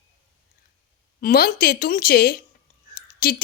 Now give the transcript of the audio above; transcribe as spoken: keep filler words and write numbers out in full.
मग ते तुमचे किती.